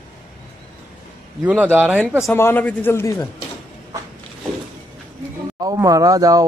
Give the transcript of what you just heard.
यूं ना जा रहा है इन पे सामान अब इतनी जल्दी से। आओ महाराज आओ।